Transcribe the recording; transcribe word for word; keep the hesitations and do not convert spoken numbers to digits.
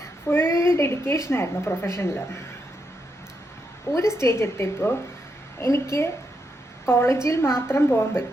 Full ഡെഡിക്കേഷനായിരുന്നു പ്രൊഫഷനിൽ. ഒരു stage എത്തിയപ്പോൾ എനിക്ക് കോളേജിൽ മാത്രം പോകാൻ പറ്റും.